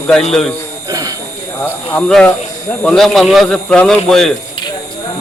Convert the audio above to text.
গাইল হয়েছে। আমরা অনেক মানুষ আছে প্রাণের বয়ে।